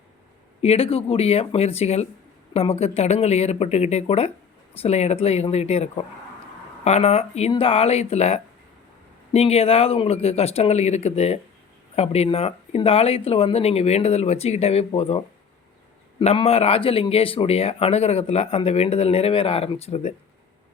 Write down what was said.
எடுக்கக்கூடிய முயற்சிகள் நமக்கு தடங்கள் ஏற்பட்டுக்கிட்டே கூட சில இடத்துல இருந்துக்கிட்டே இருக்கும். ஆனால் இந்த ஆலயத்தில் நீங்கள் ஏதாவது உங்களுக்கு கஷ்டங்கள் இருக்குது அப்படின்னா இந்த ஆலயத்தில் வந்து நீங்கள் வேண்டுதல் வச்சுக்கிட்டாவே போதும், நம்ம ராஜலிங்கேஸ்வருடைய அனுகிரகத்தில் அந்த வேண்டுதல் நிறைவேற ஆரம்பிச்சிருது.